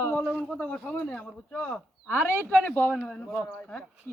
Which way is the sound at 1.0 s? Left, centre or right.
Centre.